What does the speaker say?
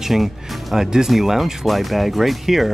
Disney Loungefly bag right here.